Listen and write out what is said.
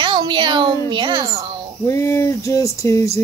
Meow, meow, meow. We're just teasing.